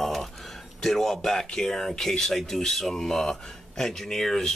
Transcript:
Did all back here in case I do some engineers.